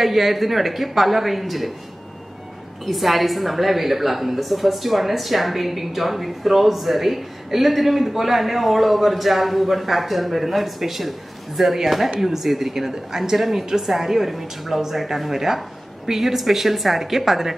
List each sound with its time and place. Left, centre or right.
0.0 s a woman's voice: centre
2.8 s a woman's voice: centre